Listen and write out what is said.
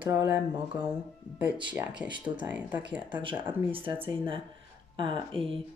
Kontrole mogą być jakieś tutaj, takie także administracyjne i